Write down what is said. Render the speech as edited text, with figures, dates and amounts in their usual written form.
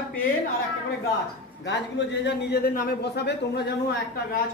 Pen আর একটা করে গাছ, গাছগুলো যে যা নিজেদের নামে বসাবে। তোমরা জানো একটা গাছ।